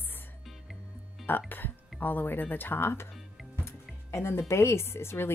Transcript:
up all the way to the top. And then the base is really